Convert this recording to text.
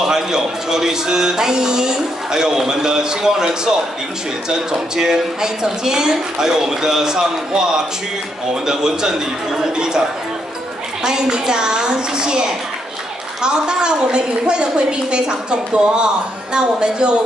韩勇邱律师，欢迎。还有我们的新光人寿林雪珍总监，欢迎总监。还有我们的善化区我们的文正里吴里长，欢迎里长，谢谢。好，当然我们与会的贵宾非常众多哦，那我们就。